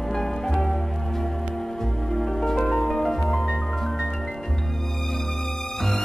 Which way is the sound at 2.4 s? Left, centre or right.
Centre.